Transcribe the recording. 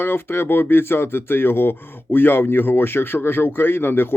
Треба обіцяти, це його уявні гроші. Якщо, каже, Україна не хоче.